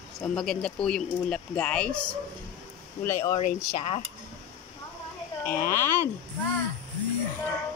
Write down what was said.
So maganda po yung ulap, guys. Kulay orange siya. Ayan.